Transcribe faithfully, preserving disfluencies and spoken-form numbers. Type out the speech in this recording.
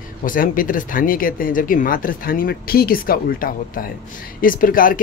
उसे हम पितृस्थानीय कहते हैं, जबकि मातृस्थानीय में ठीक इसका उल्टा होता है। इस प्रकार के।